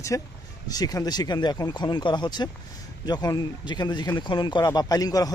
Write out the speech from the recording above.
সেখান থেকে এখন খনন করা হচ্ছে। যখন যেখান থেকে যেখানে খনন করা বা পাইলিং করা।